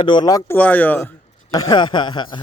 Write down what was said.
ระโดดล็อกตัวอยู่